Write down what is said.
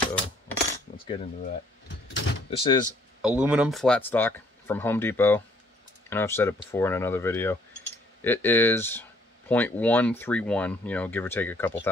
So let's get into that. This is aluminum flatstock from Home Depot. I know I've said it before in another video. It is 0.131, you know, give or take a couple